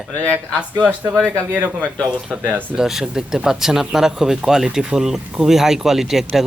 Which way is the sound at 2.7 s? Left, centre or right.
Centre.